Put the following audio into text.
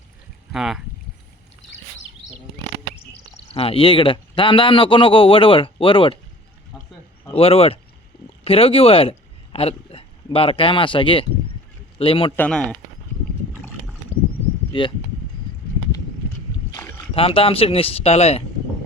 हां हां, ये इकडं. थांब थांब, नको नको, वड वड वर वड वर वड, फिरव की वर. अरे बारकाय मासा घे, लय मोठा नाही. ये, थांब थांब, निष्ठाला आहे.